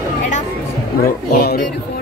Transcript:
Bro.